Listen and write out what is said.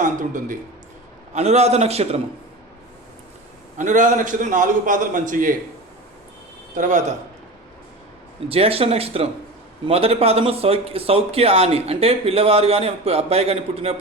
అంత ఉంటుంది. అనురాధ నక్షత్రము, అనురాధ నక్షత్రం 4 పాదాలు మంచియే. తర్వాత జ్యేష్ఠ నక్షత్రం మొదటి పాదము సౌఖ్య ఆని, అంటే పిల్లవారు కానీ అబ్బాయి కానీ పుట్టినప్పుడు.